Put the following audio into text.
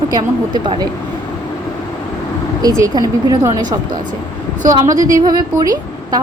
কেমন হতে পারে। এই যে এখানে বিভিন্ন ধরনের শব্দ আছে। সো আমরা যদি এইভাবে পড়ি।